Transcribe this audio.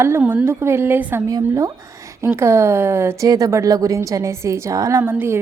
వాళ్ళు ముందుకు వెళ్ళే సమయంలో ఇంకా చేతబడుల గురించి అనేసి చాలామంది.